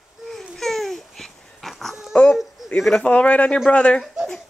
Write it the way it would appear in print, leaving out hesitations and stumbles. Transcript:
Oh, you're gonna fall right on your brother.